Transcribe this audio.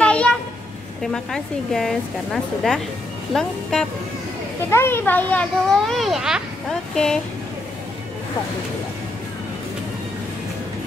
Terima kasih guys karena sudah lengkap. Kita dibayar dulu ya. Oke.